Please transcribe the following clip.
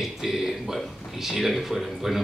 Bueno, quisiera que fueran buenos.